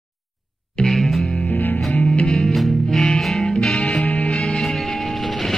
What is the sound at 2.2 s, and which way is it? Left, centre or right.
Music, centre.